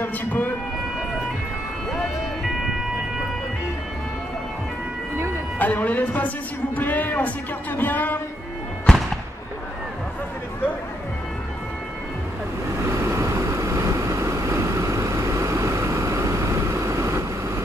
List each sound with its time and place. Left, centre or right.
0.0 s a man's voice: left
1.9 s vehicle: centre
5.6 s a woman's voice: left
8.8 s music: centre
12.8 s vehicle: right